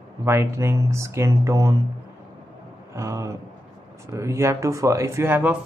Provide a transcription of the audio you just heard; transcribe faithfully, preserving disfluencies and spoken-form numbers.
Whitening, skin tone. Uh, you have to, if you have a